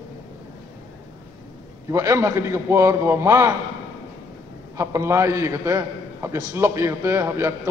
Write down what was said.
Kiwa em ha kani ka por kawa ma, hap pynlai ya katæ, hap ya slok ya katæ, hap ya